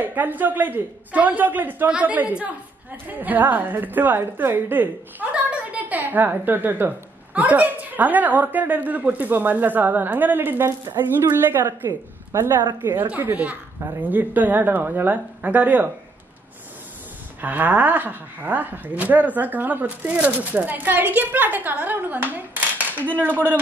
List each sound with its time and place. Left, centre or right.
0.0 s a woman's voice: right
17.4 s speech: right